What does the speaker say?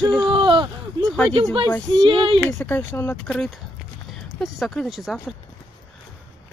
Да, мы сходить в бассейн, если, конечно, он открыт. Если закрыт, значит, завтра.